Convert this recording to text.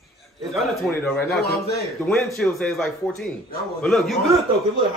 It's under 20 though right now. That's what I'm saying. The wind chill says like 14. But look, you good though, cause look.